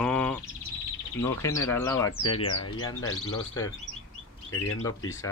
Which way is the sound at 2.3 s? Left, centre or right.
Left.